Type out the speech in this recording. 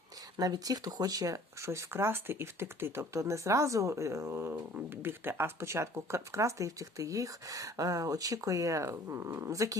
Навіть ті, хто хоче щось вкрасти і втекти. Тобто не зразу бігти, а спочатку вкрасти і втекти. Їх очікує закінчення.